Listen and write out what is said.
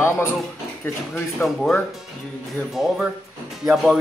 Amazon, que é tipo aquele tambor de revólver, e a bola.